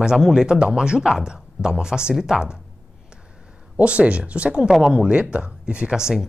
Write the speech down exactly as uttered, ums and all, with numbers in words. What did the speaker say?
Mas a muleta dá uma ajudada, dá uma facilitada. Ou seja, se você comprar uma muleta e ficar